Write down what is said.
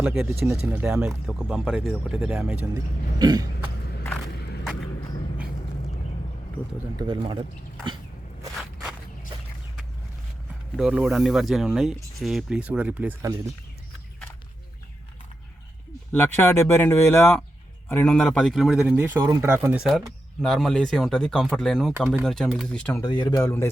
అయితే చిన్న చిన్న డ్యామేజ్, ఒక బంపర్ అయితే ఒకటైతే డ్యామేజ్ ఉంది. 2012 మోడల్. డోర్లు కూడా అన్ని వర్జన్ ఉన్నాయి, ఏ పీస్ కూడా రిప్లేస్ కాలేదు. 1,72,210 కిలోమీటర్ తిరిగింది. షోరూమ్ ట్రాక్ ఉంది sir. Normal AC ఉంటుంది, comfort line, company వచ్చిన మ్యూజిక్ సిస్టమ్ ఉంటుంది, ఎయిర్ బ్యాగులు ఉండే.